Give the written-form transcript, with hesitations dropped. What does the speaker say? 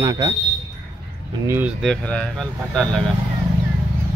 का न्यूज़ देख रहा है। कल पता लगा।